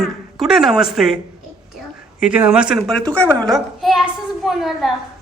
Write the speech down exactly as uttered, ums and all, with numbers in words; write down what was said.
कुठे नमस्ते? इथे नमस्ते. परे, तू काय बनवलं? हे असंच बनवलं.